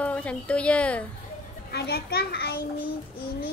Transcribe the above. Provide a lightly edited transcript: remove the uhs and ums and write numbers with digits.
Macam tu je. Adakah air mi ini?